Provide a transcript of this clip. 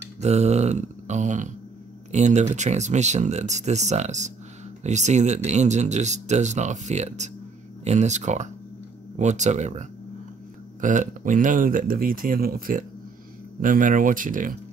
The end of a transmission that's this size. You see that the engine just does not fit in this car whatsoever. But we know that the V10 won't fit no matter what you do.